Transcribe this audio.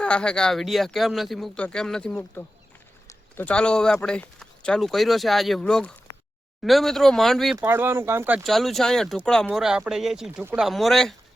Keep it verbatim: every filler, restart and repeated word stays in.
હે કે આ વિડીયા કેમ નથી મૂકતો, કેમ નથી મૂકતો. તો ચાલો, હવે આપણે ચાલુ કર્યો છે આજે વ્લોગ. ને મિત્રો, માંડવી પાડવાનું કામકાજ ચાલુ છે અહીંયા ઢુકડા મોરે. આપણે જઈએ છીએ ઢુકડા મોરે.